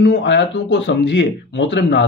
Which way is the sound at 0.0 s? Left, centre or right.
Left.